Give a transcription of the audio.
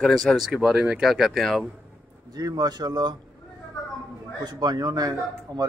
करें सर इसके बारे में क्या कहते हैं आप? जी माशाल्लाह, कुछ भाइयों ने हमारे।